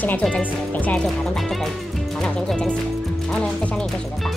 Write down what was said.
现在做真实的，等一下再做卡通版就可以。好，那我先做真实的。然后呢，在下面可以选择发。